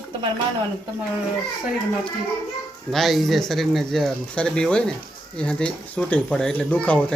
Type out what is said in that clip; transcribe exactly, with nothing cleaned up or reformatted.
તમારે માનવાનું તમારા શરીરમાંથી. ના, એ જે શરીરને જે ચરબી હોય ને એ હાથી છૂટી પડે એટલે દુખાવો થાય.